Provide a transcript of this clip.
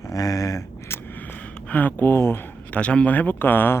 예. 해갖고 다시 한번 해볼까.